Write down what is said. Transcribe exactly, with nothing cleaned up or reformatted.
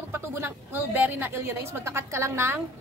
Magpatubo ng mulberry na Illinois, magkakat ka lang ng